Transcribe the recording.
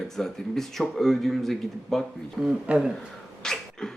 Zaten. Biz çok övdüğümüze gidip bakmayacağız. Hı, evet.